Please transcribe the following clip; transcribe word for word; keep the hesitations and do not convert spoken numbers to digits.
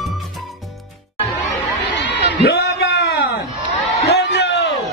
Delapan, tujuh.